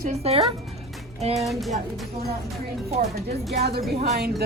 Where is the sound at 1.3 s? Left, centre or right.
Centre.